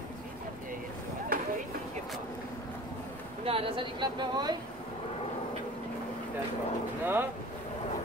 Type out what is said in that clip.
Sieht der jetzt so? Hat er vorhin nicht gemacht. Na, das hat geklappt bei euch? Das war, ne?